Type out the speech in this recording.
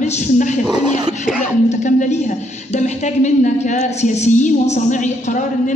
في الناحية الثانية الحاجة المتكاملة ليها. ده محتاج منا كسياسيين وصانعي قرار اننا.